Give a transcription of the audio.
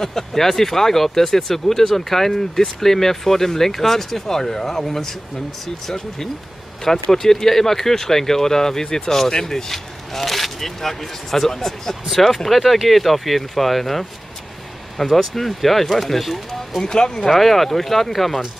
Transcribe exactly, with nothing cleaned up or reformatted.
Ja, ist die Frage, ob das jetzt so gut ist und kein Display mehr vor dem Lenkrad. Das ist die Frage, ja. Aber man, man sieht sehr gut hin. Transportiert ihr immer Kühlschränke oder wie sieht's aus? Ständig. Ja, jeden Tag mindestens Also zwanzig. Surfbretter geht auf jeden Fall, ne? Ansonsten, ja, ich weiß nicht. Umklappen kann Ja, ja, durchladen kann man.